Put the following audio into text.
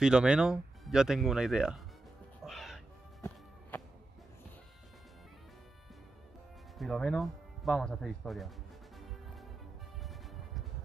Filomeno, ya tengo una idea. Filomeno, vamos a hacer historia.